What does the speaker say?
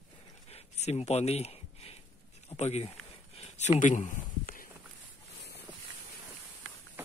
Simponi apa gitu? Sumbing.